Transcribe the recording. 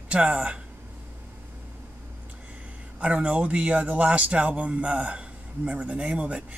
I don't know, the last album, remember the name of it.